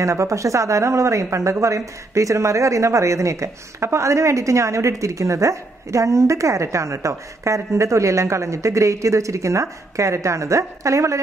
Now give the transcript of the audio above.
അപ്പോൾ പക്ഷേ സാധാരണ നമ്മൾ പറയും, പണ്ടൊക്കെ പറയും ടീച്ചർമാരെ കറിയെന്നാ പറയുന്നതിനൊക്കെ. അപ്പോൾ അതിന് വേണ്ടിയിട്ട് ഞാനിവിടെ എടുത്തിരിക്കുന്നത് 2 ക്യാരറ്റാണ് കേട്ടോ. ക്യാരറ്റിന്റെ തൊലിയെല്ലാം കളഞ്ഞിട്ട് ഗ്രേറ്റ് ചെയ്ത് വെച്ചിരിക്കുന്ന ക്യാരറ്റാണിത്. അല്ലെങ്കിൽ വളരെ